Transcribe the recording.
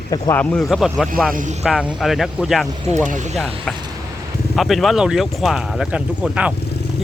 แต่ขวามือเขาบอกวัดวังอยู่กลางอะไรนะกัวยางกวงอะไรสักอย่างไป เอาเป็นว่าเราเลี้ยวขวาแล้วกันทุกคนอ้าว